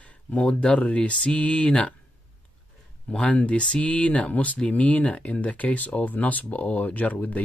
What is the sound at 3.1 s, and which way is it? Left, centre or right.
Speech, left.